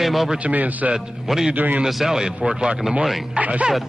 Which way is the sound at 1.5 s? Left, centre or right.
Right.